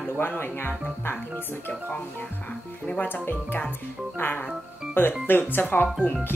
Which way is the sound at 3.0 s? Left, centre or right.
Left.